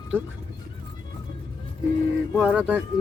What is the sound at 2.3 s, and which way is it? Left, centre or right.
Speech, centre.